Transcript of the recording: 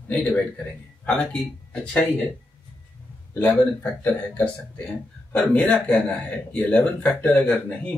नहीं डिवाइड करेंगे। हालांकि अच्छा ही है, 11 फैक्टर है, कर सकते हैं, पर मेरा कहना है कि 11 फैक्टर अगर नहीं।